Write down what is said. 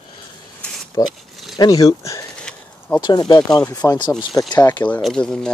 But anywho, I'll turn it back on if we find something spectacular. Other than